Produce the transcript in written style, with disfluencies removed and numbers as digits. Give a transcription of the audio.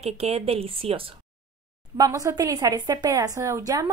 Que quede delicioso. Vamos a utilizar este pedazo de auyama.